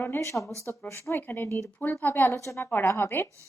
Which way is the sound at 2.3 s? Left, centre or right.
Left.